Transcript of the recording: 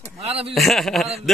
Maravilhoso, maravilhoso.